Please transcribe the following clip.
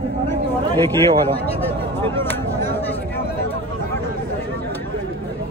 एक ये वाला।